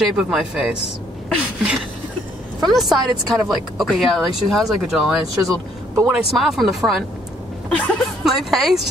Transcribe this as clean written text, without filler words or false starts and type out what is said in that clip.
Shape of my face. From the side, it's kind of like, okay, yeah, like she has like a jawline, it's chiseled. But when I smile from the front, my face.